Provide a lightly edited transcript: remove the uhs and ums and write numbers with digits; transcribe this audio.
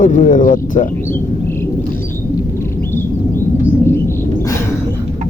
রুইয়ের বাচ্চা।